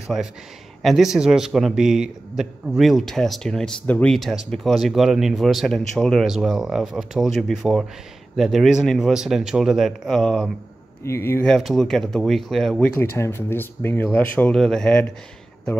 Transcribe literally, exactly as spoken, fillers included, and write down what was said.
Five. And this is where it's gonna be the real test, you know, it's the retest, because you got an inverse head and shoulder as well. I've, I've told you before that there is an inverse head and shoulder that um, you, you have to look at at the weekly, uh, weekly time frame, this being your left shoulder, the head, the